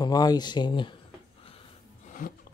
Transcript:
Amazing.